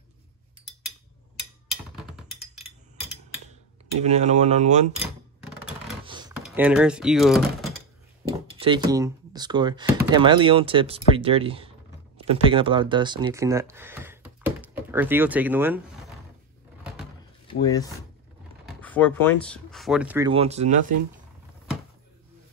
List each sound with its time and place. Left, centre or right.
4.0 s cutlery: right
4.9 s a sound: centre
6.0 s computer keyboard: centre
6.4 s speech: centre
8.5 s speech: centre
17.5 s speech: centre